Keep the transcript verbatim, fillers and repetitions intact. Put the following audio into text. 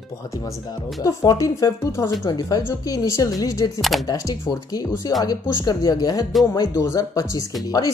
बहुत ही मजेदार होगा। तो fourteen Feb two thousand twenty five जो कि initial release date थी फैंटास्टिक फोर्थ की, उसे आगे पुश कर दिया गया है दो मई दो हज़ार पच्चीस के लिए। और।